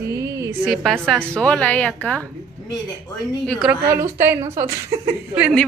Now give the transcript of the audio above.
Sí, pasa sola ella acá. Mire, hoy ni Y creo que solo usted y nosotros venimos.